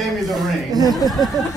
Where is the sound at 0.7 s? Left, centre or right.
Right.